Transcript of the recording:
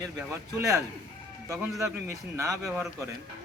ব্যবহার চলে আসবে। তখন যদি আপনি মেশিন না ব্যবহার করেন।